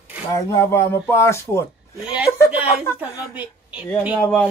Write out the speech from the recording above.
Guys, mi have all my passport. Yes, guys, it's gonna be epic. Yeah, mi have all